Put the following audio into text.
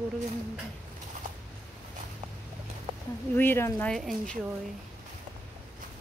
모르겠는데. 유일한 나의 enjoy.